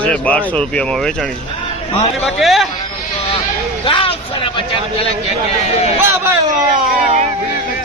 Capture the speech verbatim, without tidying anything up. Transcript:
છે બારસો રૂપિયામાં વેચાણી છે. વાહ ભાઈ વાહ.